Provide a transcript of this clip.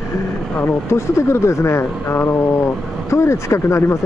年取ってくるとですね、トイレ近くなりません。